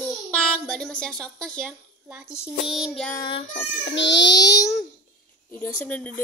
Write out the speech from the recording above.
Lupa kembali masih Softex ya. Lah di sini dia opening. Di.